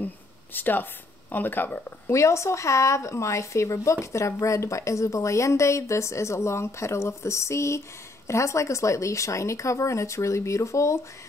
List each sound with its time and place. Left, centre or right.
0.0 s a sound: left
1.3 s speech: left
2.0 s speech: left